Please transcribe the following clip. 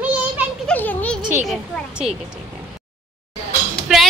यही पहन के चल जाऊंगी। ठीक है ठीक है ठीक है। फ्रेंड।